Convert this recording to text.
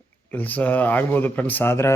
ಕೆಲಸ ಆಗ್ಬೋದು ಫ್ರೆಂಡ್ಸ್. ಆದ್ರೆ.